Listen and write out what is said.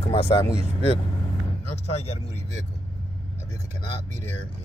Come outside and move your vehicle. Next time you gotta move your vehicle. That vehicle cannot be there.